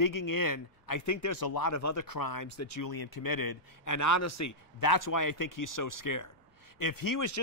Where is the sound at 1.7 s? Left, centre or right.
Left.